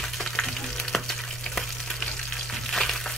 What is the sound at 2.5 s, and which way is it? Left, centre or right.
Frying, centre.